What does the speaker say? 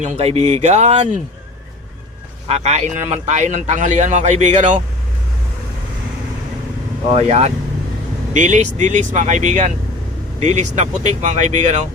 Yung kaibigan. Kakain na naman tayo ng tanghalian, mga kaibigan, oh. Oh, yan. Dilis, dilis, mga kaibigan. Dilis na puti, mga kaibigan, oh.